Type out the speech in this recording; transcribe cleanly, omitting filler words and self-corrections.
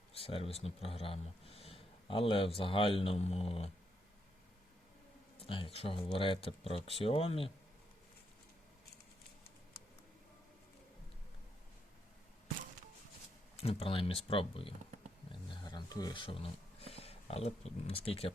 Сервісну програму. Але в загальному, якщо говорити про Xiaomi, ну, принаймні спробую. Я не гарантую, що воно. Але наскільки я